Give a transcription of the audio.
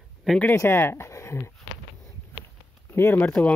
வெங்கடேச நீர் மருத்துவம்.